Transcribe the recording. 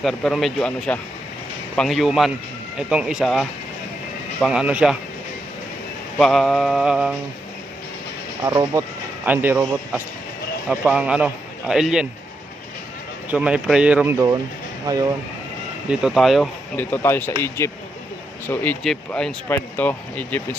Pero medyo ano siya, pang human. Itong isa, pang ano siya, pang robot. Ah, hindi robot, pang ano, alien. So may prayer room doon. Ngayon, dito tayo sa Egypt. So Egypt inspired to, Egypt.